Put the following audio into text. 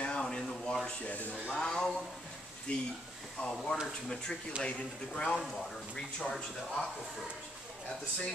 Down in the watershed and allow the water to matriculate into the groundwater and recharge the aquifers. At the same